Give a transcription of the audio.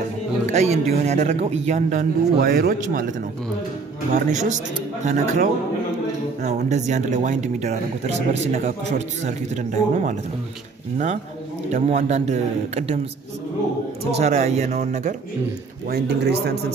ነው። ቀይ እንዲሆን ያደረገው እያንዳንዱ wire ኦች ማለት ነው varnish ውስጥ ተነክረው ነው እንደዚህ አንድ ላይ wind የሚደራረጉት፣ እርስ በርስ ሲነካኩ short circuited እንዳይሆኑ ማለት ነው። እና ደግሞ አንዳንድ ቅድም ስንሰራ ያየነውን ነገር winding resistance።